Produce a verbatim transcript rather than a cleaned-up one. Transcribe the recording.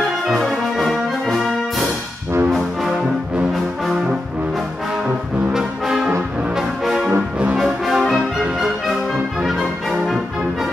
(no speech)